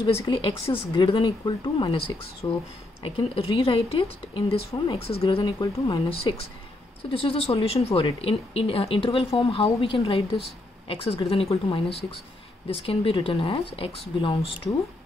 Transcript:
Basically x is greater than equal to minus 6. So I can rewrite it in this form, x is greater than equal to minus 6. So this is the solution for it. In interval form, how we can write this x is greater than equal to minus 6? This can be written as x belongs to